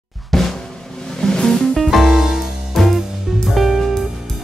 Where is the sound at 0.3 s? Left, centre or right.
Centre.